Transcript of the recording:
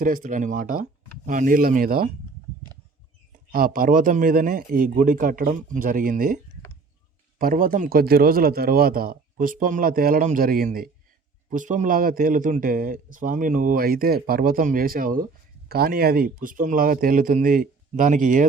విసిరేస్తాడనమాట ఆ నీళ్ళ మీద. ఆ పర్వతం మీదనే ఈ గుడి కట్టడం జరిగింది. పర్వతం కొద్ది రోజుల తరువాత పుష్పంలా తేలడం జరిగింది. పుష్పంలాగా తేలుతుంటే, స్వామి నువ్వు అయితే పర్వతం వేశావు, కానీ అది పుష్పంలాగా తేలుతుంది, దానికి ఏ